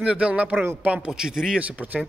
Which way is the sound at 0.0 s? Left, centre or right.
Right.